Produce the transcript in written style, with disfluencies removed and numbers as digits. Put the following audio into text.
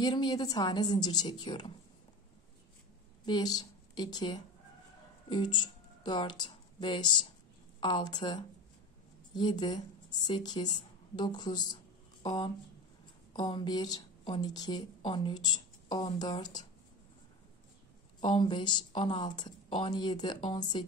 27 tane zincir çekiyorum. 1, 2, 3, 4, 5, 6, 7, 8, 9, 10, 11, 12, 13, 14, 15, 16, 17, 18.